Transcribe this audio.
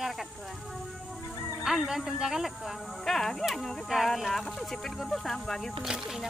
Jagar kad kowa. Am do entem jagar led kowa? Kage, año ge ka, na basen seped godo sam bage ko ina.